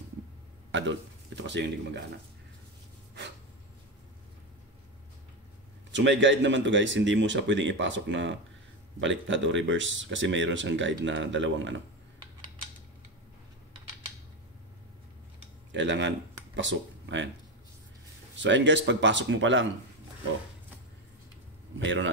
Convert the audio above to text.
adult. Ito kasi yung hindi gumagana. So may guide naman to guys, hindi mo siya pwedeng ipasok na baliktad o reverse kasi mayroon siyang guide na dalawang ano. Kailangan pasok. Ayan. So ayan guys, pagpasok mo pa lang, oh, mayroon na.